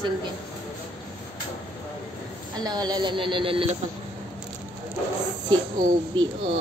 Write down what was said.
Sige. Ala, ala, ala, ala, ala, ala, ala. Si OB, oh.